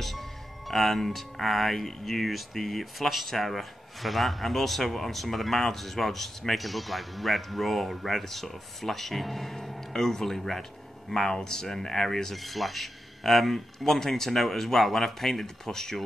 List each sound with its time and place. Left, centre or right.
0.7 s speech: centre
12.4 s speech: centre